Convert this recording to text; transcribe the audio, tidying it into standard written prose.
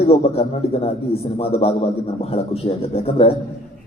ಒಬ್ಬ ಕನ್ನಡಿಗನಾಗಿ ಈ ಸಿನಿಮಾದ ಭಾಗವಾಗಿ ನಾನು ಬಹಳ ಖುಷಿಯಾಗುತ್ತೆ. ಯಾಕಂದ್ರೆ